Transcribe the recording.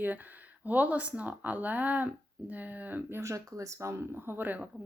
Голосно, але я вже колись вам говорила,